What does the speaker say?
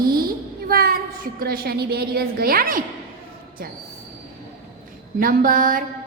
શુક્ર શનિ 2 દિવસ ગયા ને? ચાલો, નંબર.